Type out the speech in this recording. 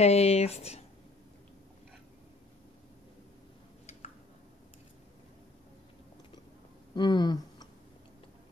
Taste.